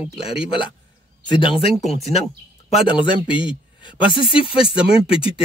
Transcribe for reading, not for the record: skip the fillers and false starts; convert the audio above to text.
Il arrive là. C'est dans un continent, pas dans un pays. Parce que s'il fait seulement une petite